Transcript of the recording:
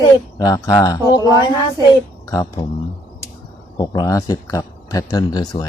ราคา 650 ครับผม650กับ pattern สวยๆ